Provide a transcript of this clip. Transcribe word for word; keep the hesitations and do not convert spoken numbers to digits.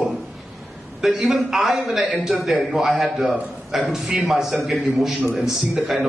That even I, when I entered there, you know, I had, uh, I could feel myself getting emotional and seeing the kind of